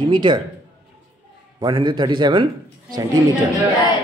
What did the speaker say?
Meter. 137 centimeter.